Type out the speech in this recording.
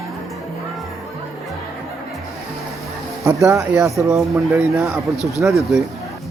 आता या सर्व मंडळींना आपण सूचना देतोय.